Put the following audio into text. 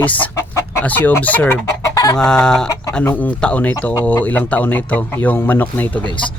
As you observe, mga anong taon na ito o ilang taon na ito yung manok na ito, guys.